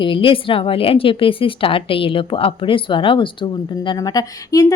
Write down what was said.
వెళ్ళేసి రావాలి అని చెప్పేసి స్టార్ట్ అయ్యేలోపు అప్పుడే స్వర వస్తూ ఉంటుందన్నమాట. ఇంద్ర.